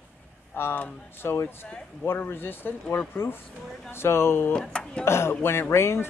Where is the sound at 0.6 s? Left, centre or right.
Left.